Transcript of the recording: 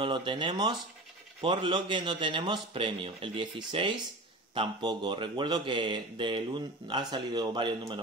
No lo tenemos, por lo que no tenemos premio. El 16 tampoco. Recuerdo que del 1 han salido varios números.